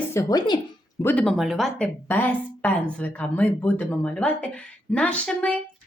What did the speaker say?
Сьогодні будемо малювати без пензлика. Ми будемо малювати нашими.